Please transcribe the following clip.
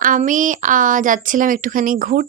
আমি যাচ্ছিলাম একটুখানি ঘুরতে।